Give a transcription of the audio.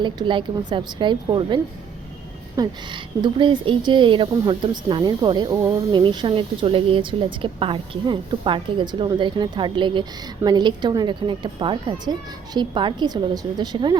একটু লাইক এবং সাবস্ক্রাইব করবেন। আর দুপুরে এই যে এরকম হরদম স্নানের পরে ওর মেমির সঙ্গে একটু চলে গিয়েছিলো আজকে পার্কে। হ্যাঁ, একটু পার্কে গেছিলো। ওনাদের এখানে থার্ড লেগে মানে লেক টাউনের এখানে একটা পার্ক আছে, সেই পার্কে চলে গেছিলো। তো সেখানে না।